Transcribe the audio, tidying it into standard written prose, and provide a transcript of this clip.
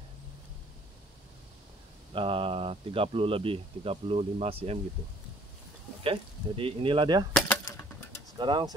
30 lebih, 35 cm gitu. Oke, jadi inilah dia. Sekarang saya